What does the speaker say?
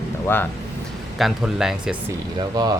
แต่ว่าการทนแรงเสียดสีแล้วก็